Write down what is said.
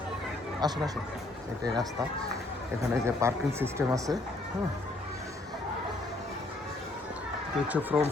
আসুন আসুন, এটাই রাস্তা। এখানে যে পার্কিং সিস্টেম আছে, হ্যাঁ, এটা হচ্ছে ফ্রন্ট।